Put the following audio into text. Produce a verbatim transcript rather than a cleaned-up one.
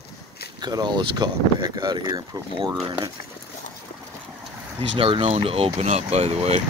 Cut all this caulk back out of here and put mortar in it. These are known to open up, by the way.